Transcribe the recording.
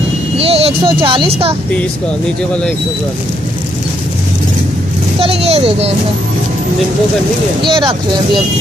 ये 140 का, 30 का, नीचे वाला 140। चलें ये दे दें। निम्बू करनी है, ये रख लें अभी। अब।